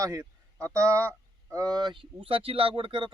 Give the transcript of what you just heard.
आहेत. आता ऊसाची लागवड करत.